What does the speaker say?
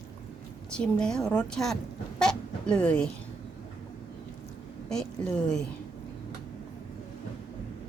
ชิมแล้วรสชาติเป๊ะเลย เป๊ะเลย